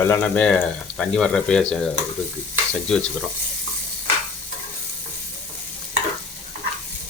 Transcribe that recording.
எல்லாமே தண்ணி வர்றப்பயே இதுக்கு செஞ்சு வச்சுக்கிறோம்.